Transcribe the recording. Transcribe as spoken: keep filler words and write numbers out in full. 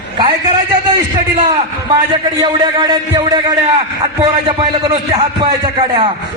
काय करायचं आता इस्टडीला? माझ्याकडे एवढ्या गाड्या आणि तेवढ्या गाड्या आणि पोराच्या पाहिलं तर नुसते हात पायाच्या काड्या.